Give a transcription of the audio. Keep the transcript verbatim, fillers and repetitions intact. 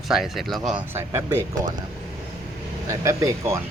ใส่เสร็จแล้วก็ใส่แป๊บเบรกก่อนนะครับ ใส่แป๊บเบรกก่อน